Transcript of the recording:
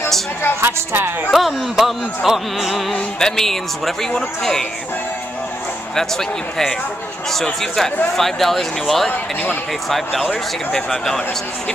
Hashtag bum bum bum. That means whatever you want to pay, that's what you pay. So if you've got $5 in your wallet and you want to pay $5, you can pay $5. If